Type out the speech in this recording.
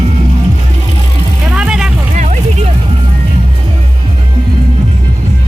এভাবে দেখো। হ্যাঁ, ওই ভিডিও।